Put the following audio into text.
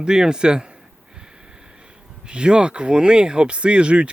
Дивимося, як вони обсижують.